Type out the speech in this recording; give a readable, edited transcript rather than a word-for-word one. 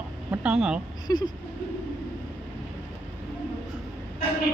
Metongol.